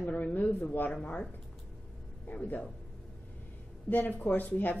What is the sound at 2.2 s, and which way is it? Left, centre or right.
Speech, left.